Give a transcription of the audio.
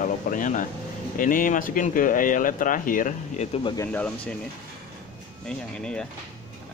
Lopernya. Nah, ini masukin ke eyelet terakhir, yaitu bagian dalam sini. Nih yang ini ya.